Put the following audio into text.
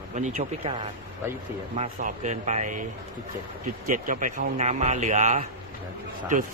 วันนี้ชกพิกัด 124 มาสอบเกินไป จุด7 จุด7ก็ไปเข้าห้องน้ำมาเหลือ เหลือจุด3 จุด